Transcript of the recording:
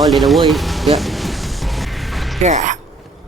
เลยนะเว้ยเนี่ย